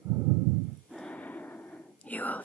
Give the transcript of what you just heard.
You will.